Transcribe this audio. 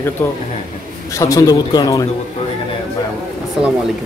তো স্বাচ্ছন্দ্য বোধ করেন অনেক। এখানে। আসসালামু আলাইকুম।